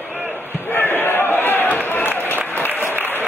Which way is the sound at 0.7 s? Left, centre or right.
Left.